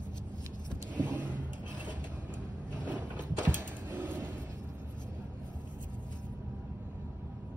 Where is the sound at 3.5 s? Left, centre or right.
Right.